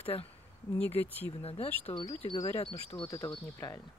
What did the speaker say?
Негативно, да, что люди говорят, ну что вот это вот неправильно.